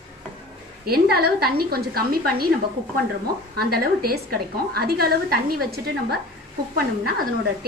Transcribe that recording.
எந்த அளவு தண்ணி கொஞ்சம் கம்மி பண்ணி நம்ம குக் பண்ணுறோமோ அந்த அளவு டேஸ்ட் கிடைக்கும். அதிக அளவு தண்ணி வச்சுட்டு நம்ம குக் பண்ணோம்னா அதனோட